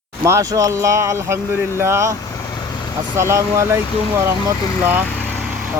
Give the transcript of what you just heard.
মাশাআল্লাহ, আলহামদুলিল্লাহ। আসসালামু আলাইকুম ওয়া রাহমাতুল্লাহ।